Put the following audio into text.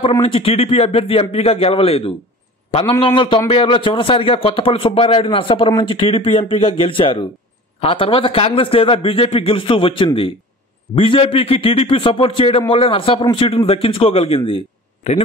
నర్సాపురం నుంచి టీడీపీ అభ్యర్థి ఎంపీగా గెలవలేదు. 1996లో చివరిసారిగా కొత్తపల్లి సుబ్బారాయుడు నర్సాపురం నుంచి టీడీపీ ఎంపీగా గెలిచారు. ఆ తర్వాత కాంగ్రెస్ లేదా బీజేపీ గెలుస్తూ వచ్చింది. బీజేపీకి టీడీపీ సపోర్ట్ చేయడం వల్లే నర్సాపురం సీటును దక్కించుకోగలిగింది.